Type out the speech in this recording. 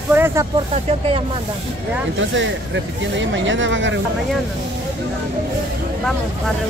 Por esa aportación que ellas mandan, ¿ya? Entonces, repitiendo, ahí mañana van a reunir. Mañana vamos a reunir.